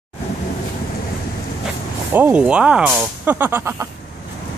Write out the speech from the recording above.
Oh, wow.